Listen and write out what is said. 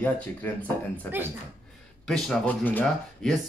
Ja cię kręcę, NCPC. Pyszna wodziunia. Jest.